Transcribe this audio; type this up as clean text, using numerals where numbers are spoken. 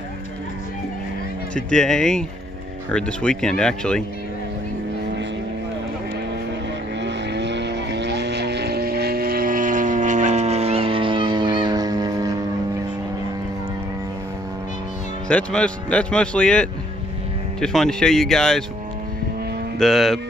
Today, or this weekend actually. So that's mostly it. Just wanted to show you guys the